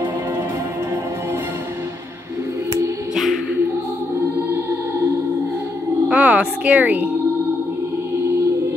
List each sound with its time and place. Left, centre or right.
4.5 s music: right
6.0 s speech: centre